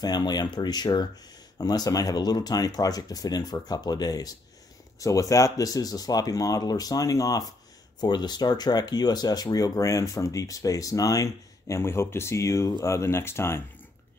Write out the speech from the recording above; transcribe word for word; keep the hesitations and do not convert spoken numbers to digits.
Family, I'm pretty sure, unless I might have a little tiny project to fit in for a couple of days. So with that, this is the Sloppy Modeler signing off for the Star Trek U S S Rio Grande from Deep Space Nine, and we hope to see you uh, the next time.